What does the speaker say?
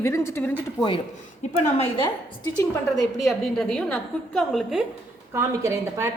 விரிஞ்சிட்டு விரிஞ்சிட்டு போயிடும். இப்போ நம்ம இதை ஸ்டிச்சிங் பண்ணுறது எப்படி அப்படின்றதையும் நான் குயிக்காக உங்களுக்கு காமிக்கிறேன். இந்த பேட்டர்ன்.